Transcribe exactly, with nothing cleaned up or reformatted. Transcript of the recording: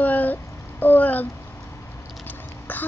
Or, or a.